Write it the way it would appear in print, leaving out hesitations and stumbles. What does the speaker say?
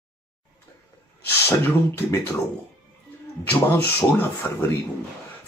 سجنو تے مترو، جمعہ 16 فروری نوں۔